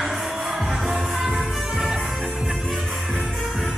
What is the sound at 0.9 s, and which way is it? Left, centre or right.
Music, centre.